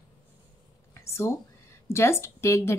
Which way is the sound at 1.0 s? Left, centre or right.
Left.